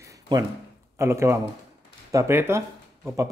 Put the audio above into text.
Bueno, a lo que vamos. Tapeta o papel.